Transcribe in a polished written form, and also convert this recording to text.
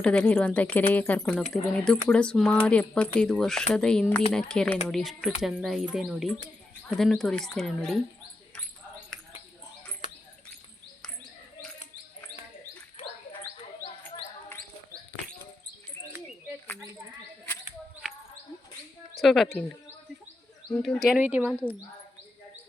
ತೋಟದಲ್ಲಿರುವಂಥ ಕೆರೆಗೆ ಕರ್ಕೊಂಡು ಹೋಗ್ತಿದ್ದೇನೆ. ಇದು ಕೂಡ ಸುಮಾರು 75 ವರ್ಷದ ಹಿಂದಿನ ಕೆರೆ ನೋಡಿ, ಎಷ್ಟು ಚಂದ ಇದೆ ನೋಡಿ. ಅದನ್ನು ತೋರಿಸ್ತೇನೆ ನೋಡಿ. ಸೋಕ ತಿಂಡು. ಏನು.